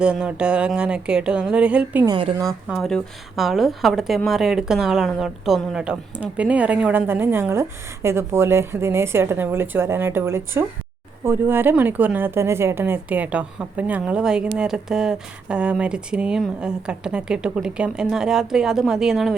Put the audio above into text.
തന്നു കേട്ടോ. ഇറങ്ങാനൊക്കെ ആയിട്ട് നല്ലൊരു ഹെൽപ്പിംഗ് ആയിരുന്നു ആ ഒരു ആൾ. അവിടുത്തെ MRI എടുക്കുന്ന ആളാണെന്ന് തോന്നുന്നു കേട്ടോ. പിന്നെ ഇറങ്ങിയ ഉടൻ തന്നെ ഞങ്ങൾ ഇതുപോലെ ദിനേശ് ചേട്ടനെ വിളിച്ചു, വരാനായിട്ട് വിളിച്ചു. ഒരു അരമണിക്കൂറിനകത്ത് തന്നെ ചേട്ടൻ എത്തി കേട്ടോ. അപ്പം ഞങ്ങൾ വൈകുന്നേരത്ത് മരിച്ചിനിയും കട്ടനൊക്കെ ഇട്ട് കുടിക്കാം എന്നാൽ രാത്രി അത് മതി എന്നാണ്.